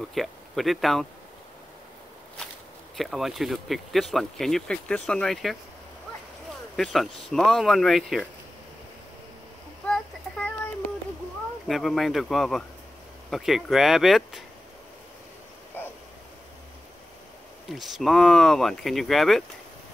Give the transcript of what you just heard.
Okay, put it down. Okay, I want you to pick this one. Can you pick this one right here? What one? This one, small one right here. But how do I move the guava? Never mind the guava. Okay, grab it. Small one. Can you grab it?